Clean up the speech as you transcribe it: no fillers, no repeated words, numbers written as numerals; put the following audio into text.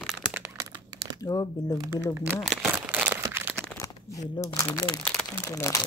Oh, bilog-bilog nga. Bilog, bilog. Ang kulay.